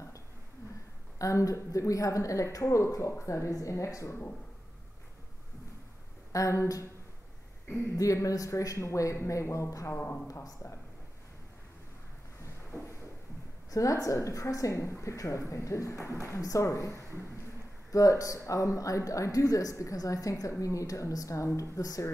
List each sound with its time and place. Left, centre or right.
1.1 s speech: left
6.3 s speech: left
8.0 s speech: left
13.7 s speech: left